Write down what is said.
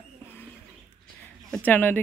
കൊച്ചാണ് ഒരു.